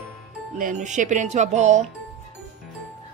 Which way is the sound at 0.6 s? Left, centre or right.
Right.